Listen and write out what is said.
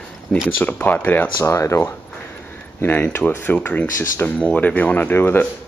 And you can sort of pipe it outside or, you know, into a filtering system or whatever you want to do with it.